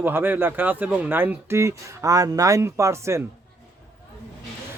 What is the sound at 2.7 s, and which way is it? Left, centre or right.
Speech, right.